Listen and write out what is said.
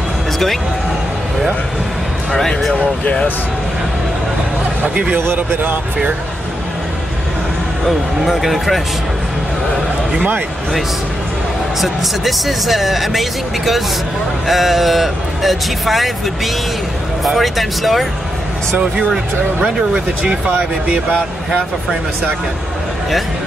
It's going? Yeah. All right. I'll give you a little gas. I'll give you a little bit of oomph here. Oh, I'm not gonna crash. You might. Nice. So this is amazing because a G5 would be 40 times slower. So if you were to render with a G5, it'd be about half a frame a second. Yeah.